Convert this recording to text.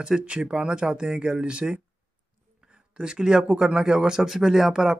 से छिपाना चाहते हैं गैलरी से, तो इसके लिए आपको करना क्या होगा, सबसे पहले यहाँ पर आप।